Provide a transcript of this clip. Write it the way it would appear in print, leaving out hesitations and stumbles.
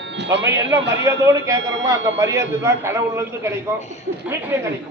நம்ம என்ன மரியாதையோடு கேட்குறோமோ அந்த மரியாதை தான் கடவுள்லேருந்து கிடைக்கும், வீட்லேயும் கிடைக்கும்.